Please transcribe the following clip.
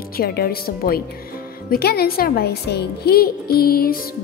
Picture, there is a boy. We can answer by saying he is.